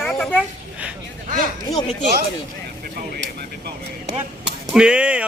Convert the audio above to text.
โยกให้เจ๊ตัวนี้ นี่